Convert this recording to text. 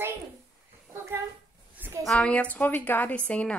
Se den. Prøv kom. Skal jeg Nej, men jeg tror, vi gør det senere.